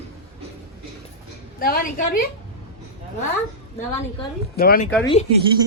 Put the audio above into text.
દવા નહીં કરવી? હા, દવા નહીં કરવી. દવા નહીં કરવી.